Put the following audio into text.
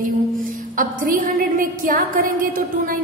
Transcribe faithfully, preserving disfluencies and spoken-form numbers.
हूँ। अब three hundred में क्या करेंगे तो टू।